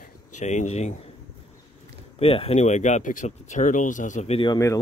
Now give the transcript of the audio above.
Changing. But yeah, anyway, God picks up the turtles. That's a video I made a